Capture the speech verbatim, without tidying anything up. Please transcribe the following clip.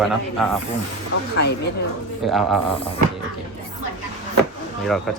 เนาะเอาเอากุ้ง เอาไข่ไหมเธอ เออเอาเอาเอาเอาโอเคโอเค นี่เราก็